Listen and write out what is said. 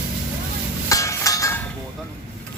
Kabutan.